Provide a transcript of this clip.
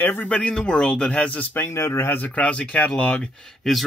Everybody in the world that has this banknote or has a Krause catalog is